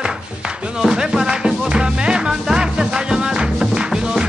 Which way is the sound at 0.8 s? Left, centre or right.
Centre.